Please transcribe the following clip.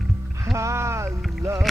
I love.